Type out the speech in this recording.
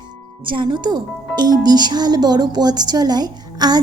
জানো তো, এই বিশাল বড় পথ চলায় আজ।